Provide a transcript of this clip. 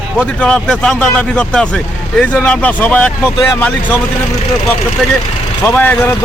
প্রতি ট্রলারতে চান্দা দাবি করতে আছে। এই জন্য আমরা সবাই একমত হয়ে মালিক সমিতির পক্ষ থেকে সবাই এগারো।